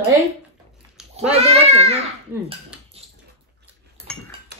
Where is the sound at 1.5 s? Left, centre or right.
Centre.